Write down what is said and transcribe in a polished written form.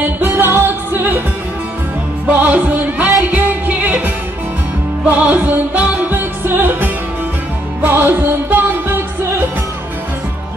Bıraksın, bazın her günkü, bazından bıksın, bazından bıksın.